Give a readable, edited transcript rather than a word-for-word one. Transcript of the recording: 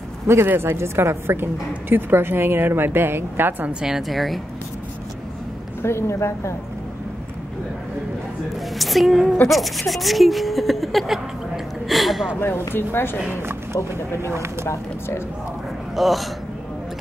Look at this, I just got a freaking toothbrush hanging out of my bag. That's unsanitary. Put it in your backpack. Sing. I brought my old toothbrush and opened up a new one for the bathroom upstairs. Ugh.